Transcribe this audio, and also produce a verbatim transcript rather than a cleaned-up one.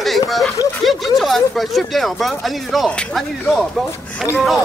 Hey, bro, get, get your ass, bro. Strip down, bro. I need it all. I need it all, bro. I need it all.